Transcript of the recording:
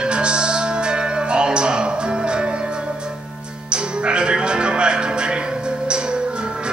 All around. And if he won't come back to me,